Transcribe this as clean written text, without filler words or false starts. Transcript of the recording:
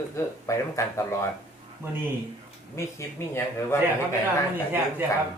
คือไปนำกันตลอด มื้อนี้ มีคลิปมีหยังหรือว่า แซ่บครับ ไป พี่น้องมื้อนี้แซ่บแซ่บครับ